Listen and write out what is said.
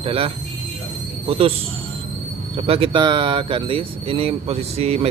Adalah putus. Coba kita ganti. Ini posisi.